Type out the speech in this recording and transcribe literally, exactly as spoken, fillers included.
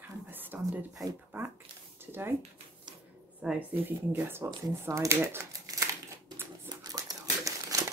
Kind of a standard paperback today. So see if you can guess what's inside it. Let's have a quick look.